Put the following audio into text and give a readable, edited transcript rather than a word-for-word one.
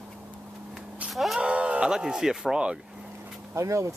I'd like to see a frog. I know, but.